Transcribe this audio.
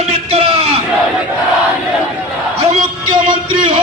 निलंबित करा. अरे मुख्यमंत्री.